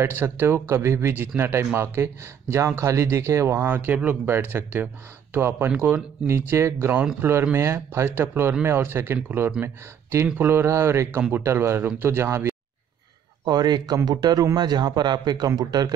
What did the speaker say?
बैठ सकते हो कभी भी, जितना टाइम आके जहाँ खाली दिखे वहाँ आके आप लोग बैठ सकते हो। तो अपन को नीचे ग्राउंड फ्लोर में है, फर्स्ट फ्लोर में और सेकंड फ्लोर में, 3 फ्लोर है और एक कंप्यूटर वाला रूम। तो जहाँ भी और एक कंप्यूटर रूम है जहाँ पर आपके कंप्यूटर का।